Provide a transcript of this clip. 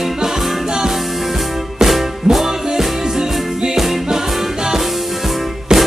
Maandag. Morgen is het weer maandag.